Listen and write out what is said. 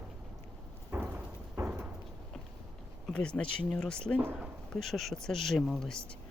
Визначенню рослин пише, що це жимолость.